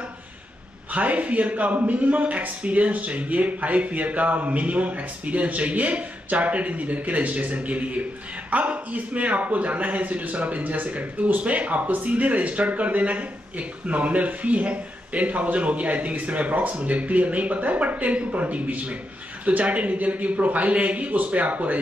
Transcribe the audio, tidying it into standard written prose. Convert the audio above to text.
5 year का minimum experience चाहिए, 5 year का मिनिमम एक्सपीरियंस चाहिए चार्टर्ड इंजीनियर के रजिस्ट्रेशन के लिए। अब इसमें आपको जाना है institution of engineer से, उसमें आपको सीधे रजिस्टर्ड कर देना है। एक नॉमिनल फी है, 10,000 होगी I think इस समय अप्रॉक्स, मुझे क्लियर नहीं पता है, बट 10 to 20 के बीच में। तो चार्टर्ड इंजीनियर की प्रोफाइल रहेगी, उस पर आपको।